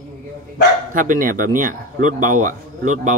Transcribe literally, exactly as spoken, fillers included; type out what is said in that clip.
ถ้าเป็นแหนบแบบเนี้ยรถเบาอ่ะรถเบา